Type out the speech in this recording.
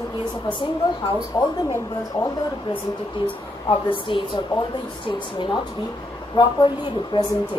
In case of a single house, all the members, all the representatives of the states or all the states may not be properly represented.